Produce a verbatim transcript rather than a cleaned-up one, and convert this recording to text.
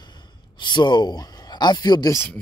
So, I feel this.